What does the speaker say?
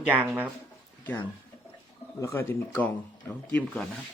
ยางนะครับทุกอย่าง แล้วก็จะมีกล่องเดี๋ยวผมจิ้มก่อนนะครับ